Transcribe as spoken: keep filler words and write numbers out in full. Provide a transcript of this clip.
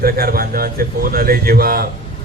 पत्रकार बांधवांचे फोन आले जेव्हा.